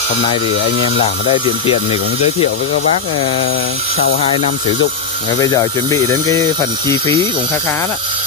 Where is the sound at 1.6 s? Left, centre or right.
Left.